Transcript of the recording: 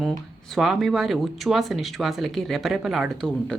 స్వామివారి ఉచ్ఛ్వాస నిశ్వాసలకి రెపరెపలాడుతూ ఉంటుంది.